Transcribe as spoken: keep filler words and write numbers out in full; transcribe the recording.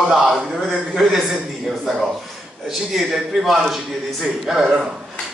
Dare, vi dovete, vi dovete sentire questa cosa. Ci diede, il primo anno ci diede i semi, è vero o no?